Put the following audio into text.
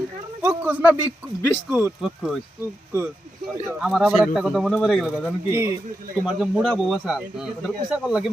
পুকুস না বিস্কুট? পুকুস। পুকুস। আমার আবার একটা কথা মনে পড়ে গেল, জানো কি? তোমার যে মুড়া বউ আছে, ওটার উষা করলা কি?